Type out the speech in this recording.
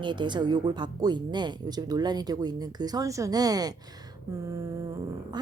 대해서 의혹을 받고 있는, 요즘 논란이 되고 있는 그 선수는